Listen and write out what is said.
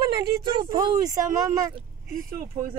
Bona di tso posa mama. Di tso posa.